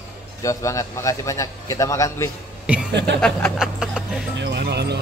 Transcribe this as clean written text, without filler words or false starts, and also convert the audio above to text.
Jos banget, makasih banyak. Kita makan beli. Ya, makan, makan.